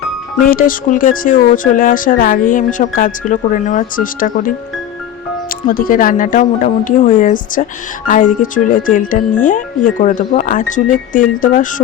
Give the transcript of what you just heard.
মেয়েটা স্কুল গেছে, ও চলে আসার আগেই আমি সব কাজগুলো করে নেওয়ার চেষ্টা করি। ওদিকে রান্নাটাও মোটামুটি হয়ে এসছে। আর এদিকে চুলে তেলটা নিয়ে ইয়ে করে দেবো। আর চুলের তেল দেওয়ার